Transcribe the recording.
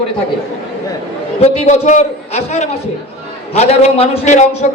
করে থাকে। প্রতি বছর আষাঢ় মাসে হাজারো মানুষের অংশ।